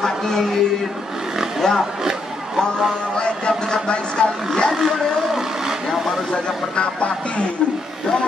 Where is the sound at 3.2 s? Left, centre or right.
Left.